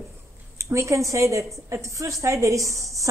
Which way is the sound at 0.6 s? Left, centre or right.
Right.